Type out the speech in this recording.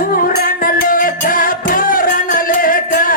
ಪೂರಣ ಲೇಖ. ಪೂರಣ ಲೇಖ.